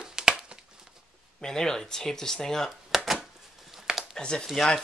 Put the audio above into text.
Man, they really taped this thing up. As if the iPhone.